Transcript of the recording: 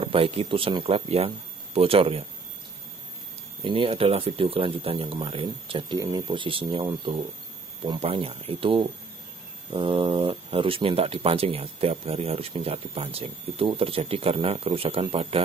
Perbaiki tusen klep yang bocor ya. Ini adalah video kelanjutan yang kemarin. Jadi ini posisinya untuk pompanya itu harus minta dipancing ya, tiap hari harus minta dipancing. Itu terjadi karena kerusakan pada